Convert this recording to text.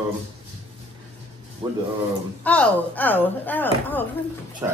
What the Oh. Try.